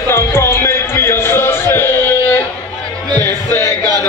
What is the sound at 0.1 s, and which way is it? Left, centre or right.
Music, left.